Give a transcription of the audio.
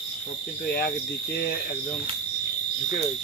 সব কিন্তু একদিকে একদম ঝুঁকে রয়েছে।